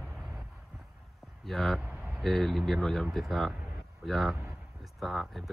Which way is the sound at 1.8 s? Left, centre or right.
Right.